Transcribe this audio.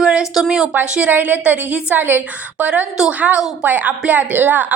वेळेस तुम्ही उपाशी राहिले तरीही चालेल, परंतु हा उपाय आपल्याला.